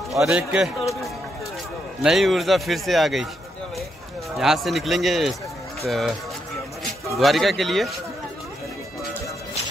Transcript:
और एक नई ऊर्जा फिर से आ गई। यहाँ से निकलेंगे द्वारिका के लिए।